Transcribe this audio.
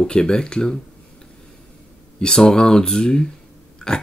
Au Québec, là, ils sont rendus à